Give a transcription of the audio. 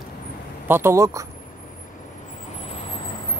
Потолок.